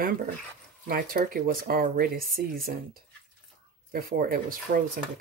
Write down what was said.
Remember, my turkey was already seasoned before it was frozen.